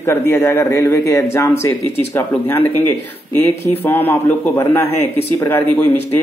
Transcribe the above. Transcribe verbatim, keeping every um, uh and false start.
कर दिया जाएगा रेलवे के एग्जाम से। इस चीज का आप लोग ध्यान रखेंगे। एक ही फॉर्म आप लोग को भरना है, किसी प्रकार की कोई मिस्टेक।